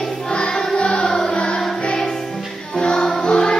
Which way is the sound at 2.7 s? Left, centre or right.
Centre.